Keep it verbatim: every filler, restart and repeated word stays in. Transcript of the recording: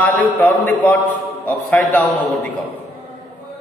You turn the pot upside down over the cup.